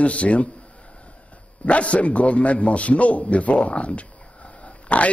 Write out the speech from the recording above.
Him, that same government must know beforehand.